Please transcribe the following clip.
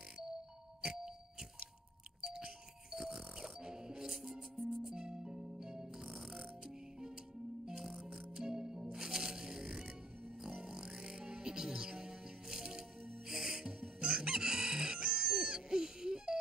(no speech)